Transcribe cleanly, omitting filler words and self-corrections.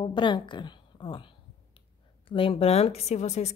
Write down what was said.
Branca, ó. Lembrando que se vocês